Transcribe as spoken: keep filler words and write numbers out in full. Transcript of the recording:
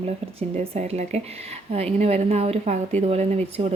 നമ്മൾ ഫ്രിഡ്ജിന്റെ സൈഡിലൊക്കെ ഇങ്ങനെ വരുന്ന ആ ഒരു ഭാഗത്ത് ഇതുപോലെ ഒന്ന് വെച്ച് കൊടുക്കുക.